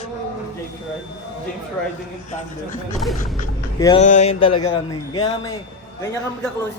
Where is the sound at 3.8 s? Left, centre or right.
Centre.